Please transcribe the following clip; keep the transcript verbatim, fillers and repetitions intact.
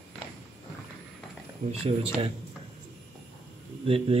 We should check. This.